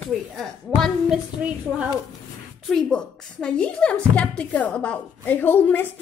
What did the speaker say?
One mystery throughout three books. Now, usually I'm skeptical about a whole mystery.